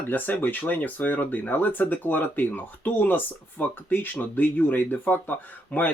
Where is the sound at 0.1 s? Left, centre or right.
Left.